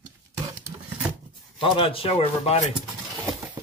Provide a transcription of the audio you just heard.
Thought I'd show everybody.